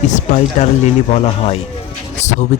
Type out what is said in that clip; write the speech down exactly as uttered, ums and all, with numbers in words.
Spider lily বলা হয়। ছবি।